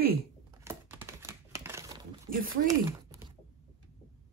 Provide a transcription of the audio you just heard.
You're free.